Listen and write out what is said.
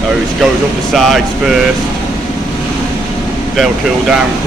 Hose goes up the sides first. They'll cool down.